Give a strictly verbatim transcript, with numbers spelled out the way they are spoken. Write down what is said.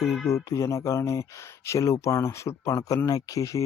દીધું હતું, જેના કારણે છેલ્લું પાણ છૂટપાણ કરી નાખીએ છીએ.